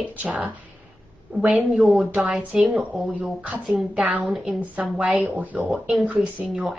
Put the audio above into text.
Picture, when you're dieting or you're cutting down in some way or you're increasing your